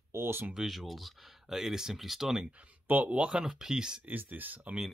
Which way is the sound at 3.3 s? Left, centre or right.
Centre.